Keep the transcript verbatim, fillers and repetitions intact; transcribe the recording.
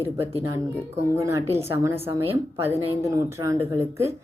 இருபத்தி நான்கு. கொங்கு நாட்டில் சமண சமயம் பதினைந்து நூற்றாண்டுகளுக்கு.